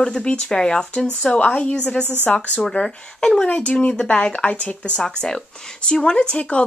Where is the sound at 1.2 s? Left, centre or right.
Left.